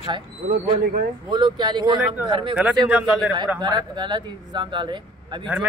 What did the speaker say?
है। वो लोग क्या लिखा है? वो लोग क्या लिखा है? हम घर में गलत इल्जाम डाल रहे हैं पूरा हमारे। गलत इल्जाम डाल रहे हैं। अभी। घर में।